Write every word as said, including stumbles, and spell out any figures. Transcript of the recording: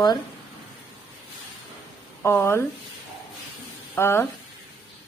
All a.